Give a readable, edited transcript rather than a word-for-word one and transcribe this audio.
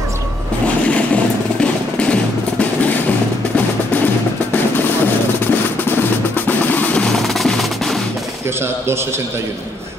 Villaviciosa 2,61.